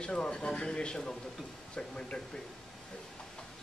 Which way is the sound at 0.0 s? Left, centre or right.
Centre.